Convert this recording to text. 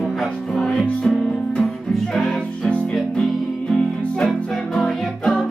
Słuchasz Twoich słów przez wszystkie dni, serce moje.